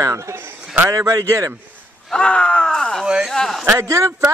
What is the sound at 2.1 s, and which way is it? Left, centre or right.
Groan, left.